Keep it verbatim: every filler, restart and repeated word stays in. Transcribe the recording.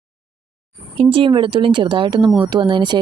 ഇഞ്ചിയും വെളുത്തുള്ളിയും ചെറുതായിട്ടൊന്ന് മൂത്ത് വന്നതിന് ശേഷം.